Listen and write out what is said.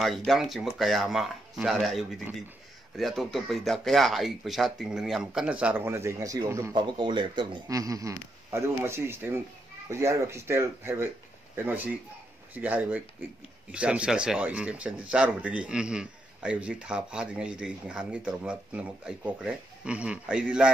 ꯃꯥꯒꯤ ꯍꯤꯗꯥꯛꯅꯆꯤꯡꯕ ꯀꯌꯥ ꯑꯃ ꯆꯥꯔꯦ, ꯑꯥꯌꯨꯔꯕꯦꯗꯤꯛꯀꯤ, ꯑꯗꯩ ꯑꯇꯣꯞ ꯑꯇꯣꯞꯄ ꯍꯤꯗꯥꯛ ꯀꯌꯥ ꯑꯩ ꯄꯩꯁꯥ ꯇꯤꯡꯗꯅ ꯌꯥꯝ ꯀꯟꯅ ꯆꯥꯔ ꯍꯣꯠꯅꯖꯩ꯫ ꯉꯁꯤ ꯐꯥꯎꯗ ꯐꯕ ꯀꯧꯕ ꯂꯩꯔꯛꯇꯕꯅꯤ꯫ ꯑꯗꯨꯕꯨ ꯃꯁꯤ ꯁ꯭ꯇꯦꯝ, ꯍꯧꯖꯤꯛ ꯍꯥꯏꯔꯤꯕ ꯈ꯭ꯔꯤꯁꯇꯦꯜ ꯍꯥꯏꯔꯤꯕ ꯀꯩꯅꯣꯁꯤ, ꯁꯤꯒꯤ ꯍꯥꯏꯔꯤꯕ ꯁ꯭ꯇꯦꯝ ꯁꯦꯜꯁꯦ꯫ ꯁ꯭ꯇꯦꯝ ꯁꯦꯜꯁꯤ ꯆꯥꯔꯨꯕꯗꯒꯤ ꯑꯩ ꯍꯧꯖꯤꯛ ꯊꯥ ꯐꯥꯗ꯭ꯔꯤꯉꯩꯁꯤꯗ ꯅꯍꯥꯟꯈꯩ ꯇꯧꯔꯝꯕ ꯄꯨꯝꯅꯃꯛ ꯑꯩ ꯀꯣꯛꯈ꯭ꯔꯦ꯫ ꯑꯩꯗꯤ ꯂꯥꯏ꯫